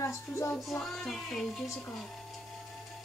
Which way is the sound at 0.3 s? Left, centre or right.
Left.